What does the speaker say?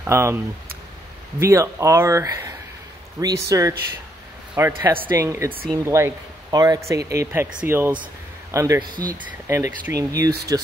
Via our research, our testing, it seemed like RX8 Apex seals under heat and extreme use just